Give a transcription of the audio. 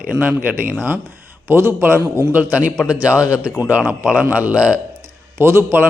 என்னன்னு கேட்டிங்கன்னா, பொது பலன் உங்கள் தனிப்பட்ட ஜாதகத்துக்கு உண்டான பலன் அல்ல. பொது பலன்.